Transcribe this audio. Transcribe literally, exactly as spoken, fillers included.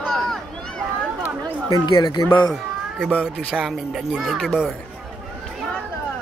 Bên kia là cây bơ, cây bơ từ xa mình đã nhìn thấy cây bơ rồi.